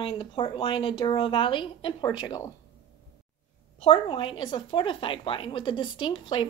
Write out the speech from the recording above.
The port wine of Douro Valley in Portugal. Port wine is a fortified wine with a distinct flavor.